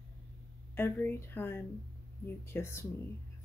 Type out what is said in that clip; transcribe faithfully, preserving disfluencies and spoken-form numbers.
Every time you kiss me.